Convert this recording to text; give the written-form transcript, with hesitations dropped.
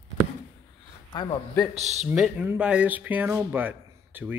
I'm a bit smitten by this piano, but to